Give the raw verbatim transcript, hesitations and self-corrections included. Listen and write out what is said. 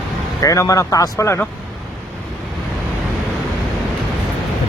Kaya naman ang taas pala, no?